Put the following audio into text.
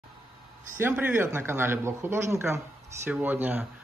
Всем привет на канале Блог Художника. Сегодня